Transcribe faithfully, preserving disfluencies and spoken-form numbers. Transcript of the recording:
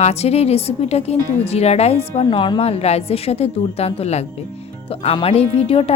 মাছের এই রেসিপিটা কিন্তু জিরা রাইস বা নর্মাল রাইসের সাথে দুর্দান্ত লাগবে। তো আমার এই ভিডিওটা।